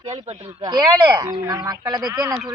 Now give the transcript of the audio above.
கேள்விப்பட்டிருக்கேன். கேளு, நான் மக்களை பற்றி நான்.